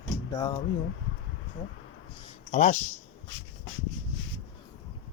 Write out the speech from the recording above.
Ang dami oh. Oh. Alas.